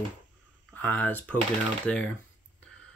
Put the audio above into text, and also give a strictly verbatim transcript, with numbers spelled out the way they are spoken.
Eyes poking out there.